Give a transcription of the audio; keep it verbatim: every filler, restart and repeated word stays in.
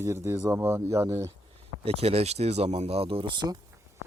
Girdiği zaman, yani ekeleştiği zaman daha doğrusu.